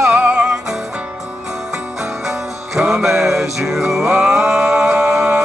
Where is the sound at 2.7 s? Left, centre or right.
Centre.